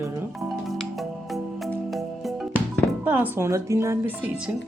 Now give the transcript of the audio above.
Daha sonra dinlenmesi için.